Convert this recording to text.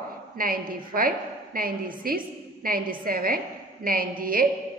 95, 96, 97, 98.